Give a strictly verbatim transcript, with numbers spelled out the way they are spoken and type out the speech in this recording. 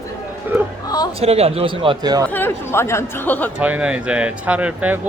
체력이 안 좋으신 것 같아요. 체력이 좀 많이 안 좋아가지고. 저희는 이제 차를 빼고.